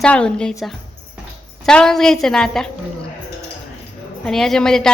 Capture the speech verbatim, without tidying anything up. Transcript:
चाळून घ्यायचा, चाळूनच घ्यायचं ना आता. आणि याच्यामध्ये.